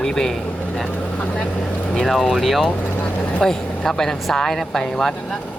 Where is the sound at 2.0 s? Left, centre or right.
Centre.